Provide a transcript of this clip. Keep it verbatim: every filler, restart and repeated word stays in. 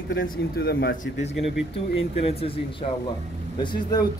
Entrance into the masjid. There's going to be two entrances, inshallah. This is the.